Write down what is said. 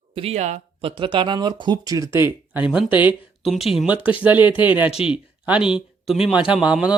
प्रिया पत्रकारांवर खूप चिडते आणि म्हणते, तुमची हिंमत कशी झाली येथे येण्याची आणि तुम्ही माझ्या मामांवर.